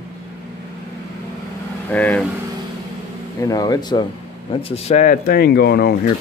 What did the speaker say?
And you know, it's a sad thing going on here,